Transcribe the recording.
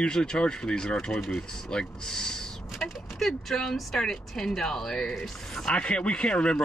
Usually charge for these in our toy booths? Like, I think the drums start at $10. We can't remember.